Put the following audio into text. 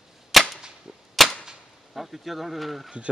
Ah, tu tires dans le...